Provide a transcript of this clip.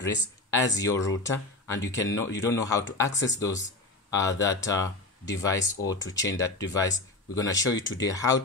Address as your router, and you don't know how to access those that device or to change that device. We're going to show you today how.